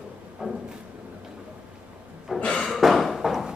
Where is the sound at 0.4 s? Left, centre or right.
Centre.